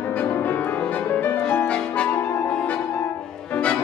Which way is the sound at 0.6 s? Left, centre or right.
Centre.